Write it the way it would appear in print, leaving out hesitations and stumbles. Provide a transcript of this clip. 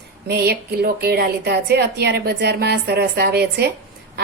મેં 1 કિલો કેળા લીધા છે. અત્યારે બજારમાં સરસ આવે છે.